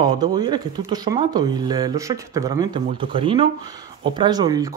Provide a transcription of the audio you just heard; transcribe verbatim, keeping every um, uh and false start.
Oh, devo dire che tutto sommato il, l'orsacchiotto è veramente molto carino. Ho preso il